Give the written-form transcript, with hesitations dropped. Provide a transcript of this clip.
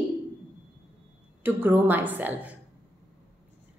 To grow myself.